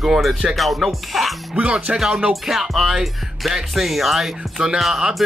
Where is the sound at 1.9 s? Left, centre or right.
Centre.